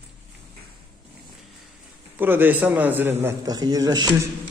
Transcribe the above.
Burada isə mənzilin mətbəxi yerləşir.